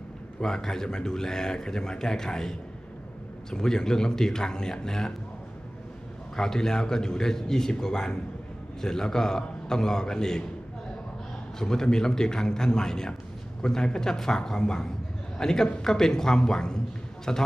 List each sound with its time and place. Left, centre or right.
0.4 s speech: centre
6.3 s speech: centre
11.6 s a man's voice: centre